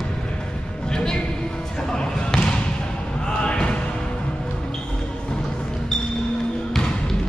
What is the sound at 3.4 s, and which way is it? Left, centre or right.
Music, left.